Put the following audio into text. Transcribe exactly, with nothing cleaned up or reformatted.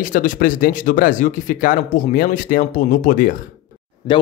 Lista dos presidentes do Brasil que ficaram por menos tempo no poder. Del.